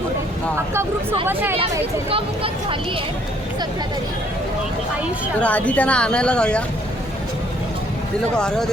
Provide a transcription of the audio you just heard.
अख्खा ग्रुप सोबत राहायला पाहिजे. चुकामुकच झाली आहे सध्या तरी. आयुष्य. तर आधी त्यांना आणायला जाऊया. ते लोक हरवत.